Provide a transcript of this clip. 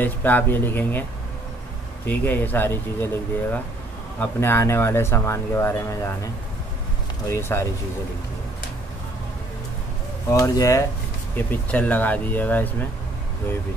Page पे आप ये लिखेंगे, ठीक है, ये सारी चीज़ें लिख दीजिएगा, अपने आने वाले सामान के बारे में जानें और ये सारी चीज़ें लिख दीजिएगा। और जो है ये पिक्चर लगा दीजिएगा इसमें, जो भी।